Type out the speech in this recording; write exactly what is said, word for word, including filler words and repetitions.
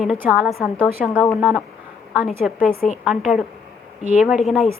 నేను చాలా సంతోషంగా ఉన్నాను అని చెప్పేసి అంటాడు. ఏమడిగినా.